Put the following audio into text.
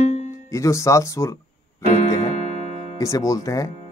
ये जो 7 सुर रहते हैं इसे बोलते हैं।